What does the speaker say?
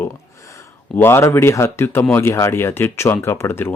ವಾರವಿಡೀ ಅತ್ಯುತ್ತಮವಾಗಿ ಆಡಿ ಅತಿ ಹೆಚ್ಚು ಅಂಕ ಪಡೆದಿರುವ.